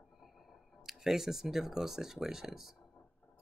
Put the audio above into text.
Facing some difficult situations.